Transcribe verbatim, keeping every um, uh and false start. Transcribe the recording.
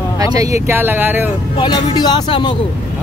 अच्छा ये क्या लगा रहे हो? पहला वीडियो आसा हमको।